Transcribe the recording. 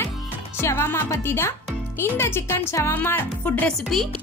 Shawarma பற்றி தான். இந்த chicken shawarma food recipe.